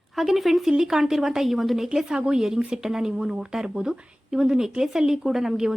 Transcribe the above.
ಹಾಗೆಯೇ ಫ್ರೆಂಡ್ಸ್, ಇಲ್ಲಿ ಕಾಣ್ತಿರುವಂಥ ಈ ಒಂದು ನೆಕ್ಲೆಸ್ ಹಾಗೂ ಇಯರಿಂಗ್ ಸೆಟ್ಟನ್ನು ನೀವು ನೋಡ್ತಾ ಇರ್ಬೋದು. ಈ ಒಂದು ನೆಕ್ಲೆಸ್ ಅಲ್ಲಿ ಕೂಡ ನಮಗೆ.